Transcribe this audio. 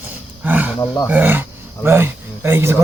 আল্লাহ। ভাই, এই কিছু।